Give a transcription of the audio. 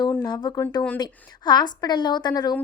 నవ్వుకుంటూ ఉంది. హాస్పిటల్లో తన రూమ్.